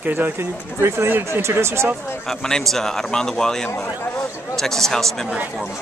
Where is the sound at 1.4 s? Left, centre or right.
Right.